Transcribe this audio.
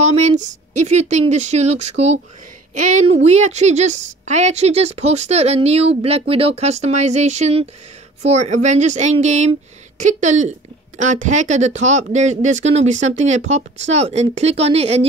Comments if you think this shield looks cool. And I actually just posted a new Black Widow customization for Avengers Endgame. Click the tag at the top. There's gonna be something that pops out, and click on it, and